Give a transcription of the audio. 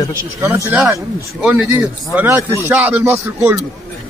مش قناة الأهلي، قلنا دي قناة الشعب المصري كله.